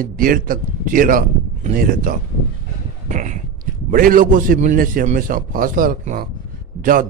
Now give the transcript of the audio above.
देर तक चेहरा नहीं रहता। बड़े लोगों से मिलने से हमेशा फासला रखना, जहाँ।